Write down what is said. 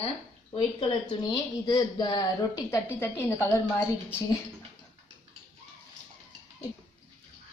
White colour துணி இது. ரொட்டி தட்டி தட்டி இந்த கலர் மாறிடுச்சு.